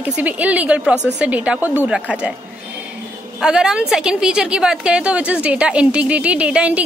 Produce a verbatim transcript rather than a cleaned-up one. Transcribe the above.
किसी भी illegal process से डेटा को दूर रखा जाए। अगर हम सेकंड फीचर की बात करें तो which is data integrity. Data.